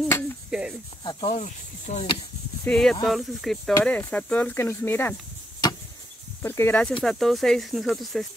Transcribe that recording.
A todos los suscriptores. Sí, a todos los suscriptores, a todos los que nos miran. Porque gracias a todos ellos nosotros.